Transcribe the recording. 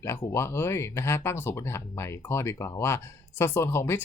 แล้วครูว่าเอ้ยนะฮะตั้งสมมติฐานใหม่ข้อดีกว่าว่าสัดส่วนของเพศ